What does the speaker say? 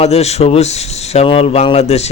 আমাদের সবুজ শ্যামল বাংলাদেশে।